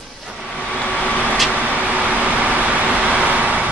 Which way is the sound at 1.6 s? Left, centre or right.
Right.